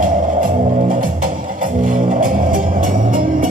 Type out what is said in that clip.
(no speech)